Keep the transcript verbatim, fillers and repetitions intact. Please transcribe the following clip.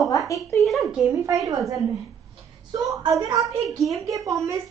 होगा, एक तो ये ना गेमिफाइड वर्जन में है। सो, अगर आप एक गेम के फॉर्म में।